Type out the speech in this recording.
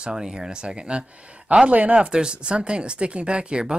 Sony here in a second. Now, oddly enough, there's something sticking back here.